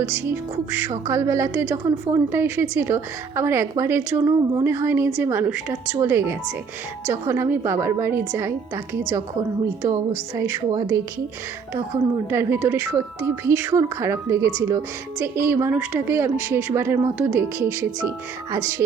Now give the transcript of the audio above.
বলছি, খুব সকালবেলাতে যখন ফোনটা এসেছিল, আমার একবারের জন্য মনে হয়নি যে মানুষটা চলে গেছে। যখন আমি বাবার বাড়ি যাই, তাকে যখন মৃত অবস্থায় শোয়া দেখি, তখন মনটার ভিতরে সত্যি ভীষণ খারাপ লেগেছিল যে এই মানুষটাকে আমি শেষবারের মতো দেখে এসেছি। আজ।